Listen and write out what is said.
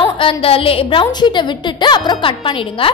அந்த ப்ரௌன் ஷீட்டை விட்டுட்டு அப்புறம் கட் பண்ணிடுங்க.